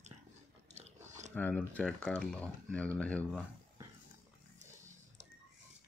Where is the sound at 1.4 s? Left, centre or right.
Centre.